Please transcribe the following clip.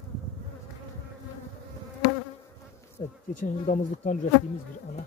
Evet, geçen yıl damızlıktan ürettiğimiz bir ana.